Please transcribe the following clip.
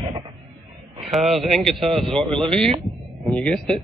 Cars and guitars is what we love here. And you guessed it,